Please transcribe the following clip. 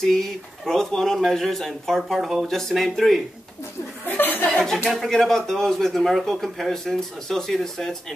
C, growth well-known measures, and part, part, whole, just to name three. But you can't forget about those with numerical comparisons, associated sets, and